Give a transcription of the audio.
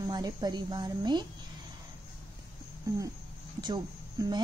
हमारे परिवार में जो मैं।